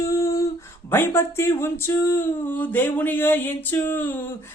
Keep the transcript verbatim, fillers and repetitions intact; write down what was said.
భయభక్తి ఉంచు, దేవునిగా ఎంచు.